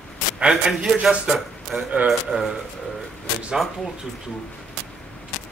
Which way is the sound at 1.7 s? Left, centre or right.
Right.